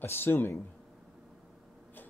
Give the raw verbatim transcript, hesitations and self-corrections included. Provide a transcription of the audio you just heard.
Assuming.